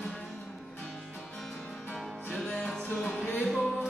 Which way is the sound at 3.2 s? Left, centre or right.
Left.